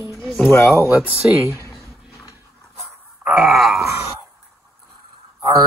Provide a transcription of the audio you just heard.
Well, let's see. Ah. All